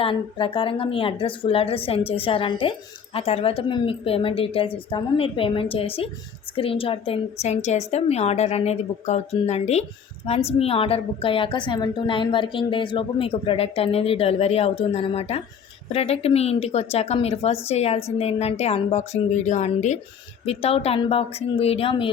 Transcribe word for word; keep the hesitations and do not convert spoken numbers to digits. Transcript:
దాని ప్రకారంగా మీ address, full address send చేశారంటే ఆ తర్వాత మేము మీకు పేమెంట్ డీటెయిల్స్ ఇస్తాము. మీరు పేమెంట్ చేసి screen shot send చేస్తే మీ ఆర్డర్ అనేది బుక్ అవుతుందండి. వన్స్ మీ ఆర్డర్ బుక్ అయ్యాక seven to nine working days లోపు మీకు ప్రోడక్ట్ అనేది డెలివరీ అవుతుందన్నమాట. ప్రోడక్ట్ మీ ఇంటికి వచ్చాక మీరు ఫస్ట్ చేయాల్సింది ఏంటంటే అన్బాక్సింగ్ వీడియో అండి. Without unboxing video మీరు.